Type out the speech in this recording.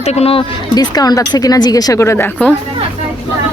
কোনো ডিসকাউন্ট আছে কিনা জিজ্ঞাসা করে দেখো।